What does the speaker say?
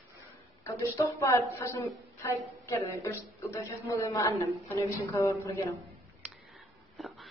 Gátu stoppað það sem þær gerðu, þú veist, út af því kepptum á móti þeim á NM, þannig við vissum hvað við vorum að fara að gera. Já.